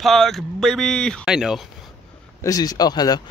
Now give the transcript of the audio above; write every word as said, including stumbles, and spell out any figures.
Park, baby. I know. This is, oh, hello.